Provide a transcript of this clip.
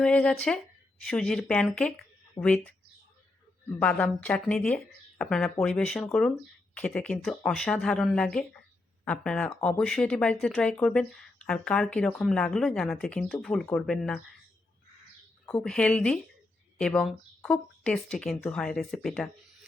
হয়ে গেছে সুজির প্যানকেক উইথ বাদাম চাটনি দিয়ে। আপনারা পরিবেশন করুন, খেতে কিন্তু অসাধারণ লাগে। আপনারা অবশ্যই এটি বাড়িতে ট্রাই করবেন, আর কার কীরকম লাগলো জানাতে কিন্তু ভুল করবেন না। খুব হেলদি এবং খুব টেস্টি কিন্তু হয় রেসিপিটা।